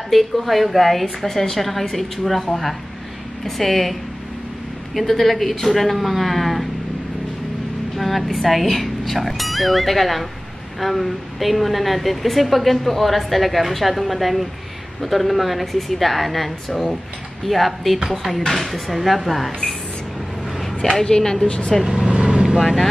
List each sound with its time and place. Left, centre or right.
0.1 s a woman's voice: centre
4.9 s a woman's voice: centre
8.0 s a woman's voice: centre
21.0 s speech: centre
21.8 s speech: centre
22.3 s vehicle: right